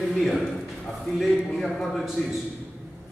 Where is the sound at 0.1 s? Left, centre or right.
Centre.